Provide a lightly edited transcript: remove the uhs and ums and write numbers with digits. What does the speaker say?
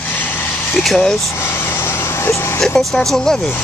Because it don't start till 11.